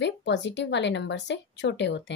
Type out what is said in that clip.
वे positive वाले number से छोटे होते हैं।